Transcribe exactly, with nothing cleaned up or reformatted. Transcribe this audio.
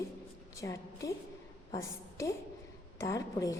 চারটে, পাঁচটে, তারপরে।